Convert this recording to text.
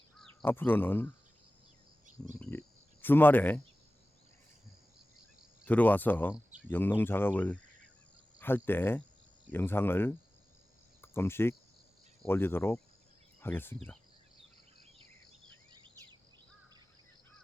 앞으로는 주말에 들어와서 영농 작업을 할 때 영상을 가끔씩 올리도록 하겠습니다.